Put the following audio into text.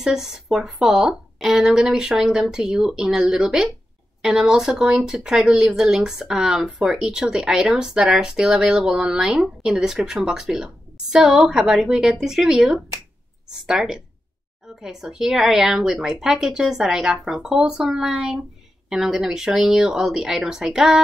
For fall, and I'm going to be showing them to you in a little bit. And I'm also going to try to leave the links for each of the items that are still available online in the description box below. So how about if we get this review started? Okay, so here I am with my packages that I got from Kohl's online, and I'm going to be showing you all the items I got.